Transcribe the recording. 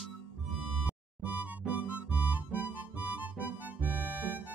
(no speech)